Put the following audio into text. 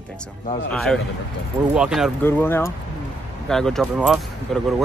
Think so. That was All right, we're walking out of Goodwill now. Gotta go drop him off. Gotta go to work.